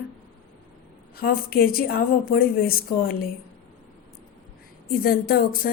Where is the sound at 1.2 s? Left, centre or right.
Left.